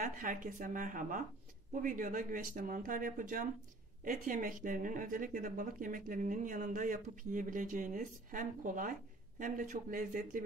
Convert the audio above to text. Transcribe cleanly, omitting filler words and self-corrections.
Herkese merhaba. Bu videoda güveçte mantar yapacağım. Et yemeklerinin, özellikle de balık yemeklerinin yanında yapıp yiyebileceğiniz hem kolay hem de çok lezzetli.